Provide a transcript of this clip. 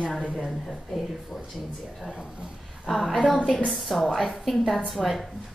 Not even have paid her 14s yet, I don't know. I don't think so. I think that's what.